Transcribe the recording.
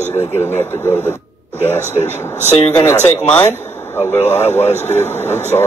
Going to get enough to go to the gas station. So you're going to take mine? A little, I was, dude. I'm sorry.